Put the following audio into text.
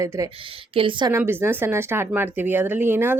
ಇದ್ದರೆ ಕೆಲಸನ, ಬಿಸ್ನೆಸ್ಸನ್ನು ಸ್ಟಾರ್ಟ್ ಮಾಡ್ತೀವಿ, ಅದರಲ್ಲಿ ಏನಾದರೂ.